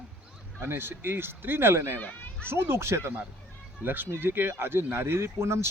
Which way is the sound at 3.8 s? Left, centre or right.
Right.